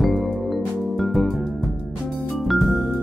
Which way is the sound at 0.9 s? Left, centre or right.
Centre.